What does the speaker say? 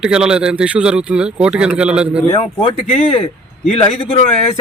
కోర్టుకి వెళ్ళలేదు? ఎంత ఇష్యూ జరుగుతుంది, కోర్టుకి ఎందుకు వెళ్ళలేదు మీరు? మేము కోర్టుకి వీళ్ళు ఐదుగురు.